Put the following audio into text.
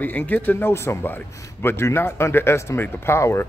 And get to know somebody. But do not underestimate the power.